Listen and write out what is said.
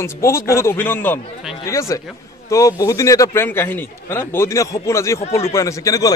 বহুত বহুত অভিনন্দন। ঠিক আছে, তো বহুদিনীয়া এটা প্ৰেম কাহিনী, হয় না? বহুদিনীয়া সপোন আজি সফল ৰূপায়ণ হৈছে, কেনেকুৱা?